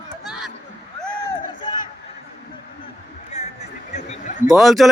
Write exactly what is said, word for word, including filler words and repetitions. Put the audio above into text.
বল চলে।